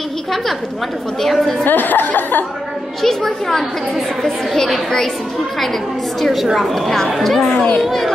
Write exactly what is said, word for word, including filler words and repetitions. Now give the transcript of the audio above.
He comes up with wonderful dances. She's working on Princess Sophisticated Grace, and he kind of steers her off the path. Just Right. a little.